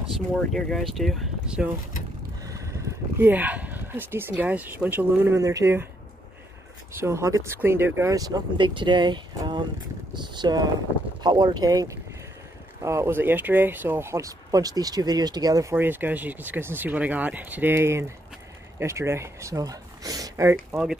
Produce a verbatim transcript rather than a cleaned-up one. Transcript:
Some more right there, guys, too. So, yeah, that's decent, guys. There's a bunch of aluminum in there, too. So I'll get this cleaned out, guys. Nothing big today. Um, it's a hot water tank. Uh, was it yesterday? So I'll just bunch these two videos together for you guys. You can see what I got today and yesterday. So, all right, I'll get